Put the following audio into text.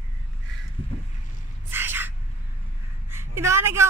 Sasha, you don't wanna go?